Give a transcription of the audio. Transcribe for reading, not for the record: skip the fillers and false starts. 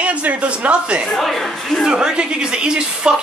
Stands there and does nothing. Dude, Hurricane Kick is the easiest fucking.